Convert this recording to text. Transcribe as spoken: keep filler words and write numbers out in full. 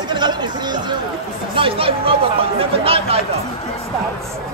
Gonna go like this. No, it's not even RoboCop. Remember Knight Rider?